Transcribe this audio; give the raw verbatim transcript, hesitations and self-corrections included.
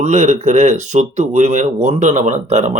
உள்ளே இருக்கிற சொத்து உரிமைகளை ஒன்று நம்ம தர.